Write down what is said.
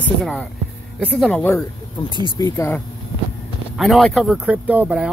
This is an alert from T-Speaker. I know I cover crypto, but I